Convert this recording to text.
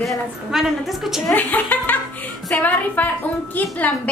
Bueno, no te escuché. Se va a rifar un kit.